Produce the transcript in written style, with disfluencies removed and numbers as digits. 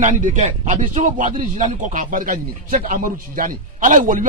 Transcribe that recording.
4 de kɛ, a bɛ Seko Buwadiri Jilani kɔ k'a barika ɲini. Sɛki Amadu Tijani, Ala ye waliyu.